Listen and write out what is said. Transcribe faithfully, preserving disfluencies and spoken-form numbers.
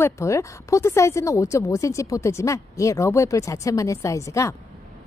애플 포트 사이즈는 오 점 오 센티미터 포트지만 얘 러브애플 자체만의 사이즈가.